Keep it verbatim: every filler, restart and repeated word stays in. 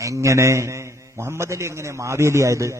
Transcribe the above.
എങ്ങനെ മുഹമ്മദ് അലി എങ്ങനെ മാവേലി ആയത്?